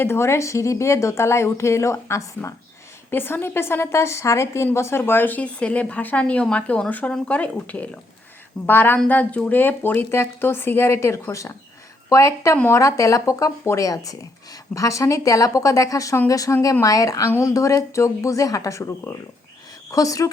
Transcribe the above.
ধরে সিঁড়ি বেয়ে দোতলায় উঠে এলো আসমা। পেছনে পেছনে তার 3.5 বছর বয়সী ছেলে ভাসানীও মাকে অনুসরণ করে উঠে এলো। বারান্দা জুড়ে পরিত্যক্ত সিগারেটের খোসা, কয়েকটা মরা তেলাপোকা পড়ে আছে। ভাসানী তেলাপোকা দেখার সঙ্গে সঙ্গে মায়ের আঙুল ধরে চোখ বুজে হাঁটা শুরু করলো। খসরু।